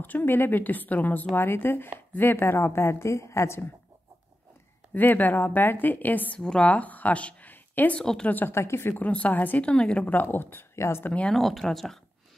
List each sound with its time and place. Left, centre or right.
0.0 s a woman's voice: left
4.9 s speech: left
6.4 s speech: centre
8.0 s speech: centre
8.3 s speech: left
8.5 s a woman's voice: left
8.9 s speech: left
10.2 s a woman's voice: left
11.3 s speech: centre